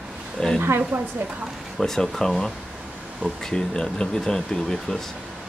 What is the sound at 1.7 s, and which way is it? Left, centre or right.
Speech, centre.